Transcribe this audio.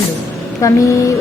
তো আমি।